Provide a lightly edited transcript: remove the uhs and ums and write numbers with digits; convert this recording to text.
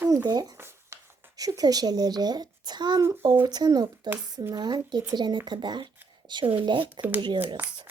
Şimdi şu köşeleri tam orta noktasına getirene kadar şöyle kıvırıyoruz.